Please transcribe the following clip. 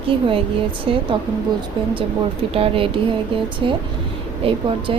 কি হয়ে গিয়েছে, তখন বুঝবেন যে বরফিটা রেডি হয়ে গিয়েছে। এই পর্যায়ে।